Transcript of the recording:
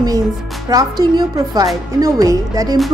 Means crafting your profile in a way that improves.